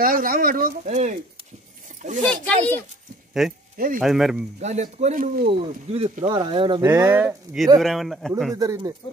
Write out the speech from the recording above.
అది మరి దాన్ని ఎత్తుకొని నువ్వు గివి తెస్తున్నావా? ఏ గీ దూరం ఏమన్నా? ఇద్దరు.